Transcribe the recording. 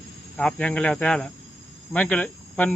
ครับหยังก็แล้วแต่ล่ะ มันก็เลยเพิ่น